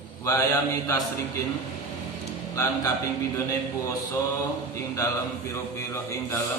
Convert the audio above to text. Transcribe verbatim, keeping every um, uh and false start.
Wa ayami tasrikin lan kaping pindhone puasa ing dalem pira-pira ing dalem.